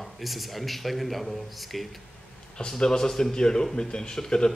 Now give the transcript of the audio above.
Ist es anstrengend, aber es geht. Hast du da was aus dem Dialog mit den Stuttgarter